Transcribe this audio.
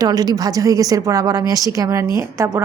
Already ভাজা হয়ে গেছে। এরপর আবার আমি আসছি ক্যামেরা নিয়ে। তারপর।